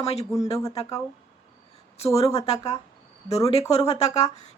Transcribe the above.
समाज गुंड होता का हो? चोर होता का? दरोडेखोर होता का?